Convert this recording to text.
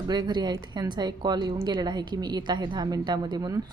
सगळे घरी आहेत. ह्यांचा एक कॉल येऊन गेलेला आहे की मी येत आहे 10 मिनिटामध्ये म्हणून.